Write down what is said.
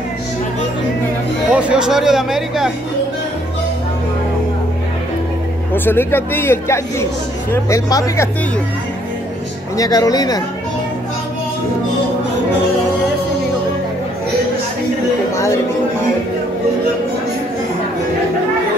José Osorio de América. José Luis Castillo, el Chachi. El Papi Castillo. Doña Carolina. Mi comadre, mi comadre.